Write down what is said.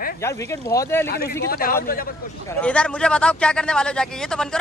यार विकेट बहुत है लेकिन उसी की तो परवाह नहीं है। इधर मुझे बताओ क्या करने वाले हो जाके, ये तो बंद करो।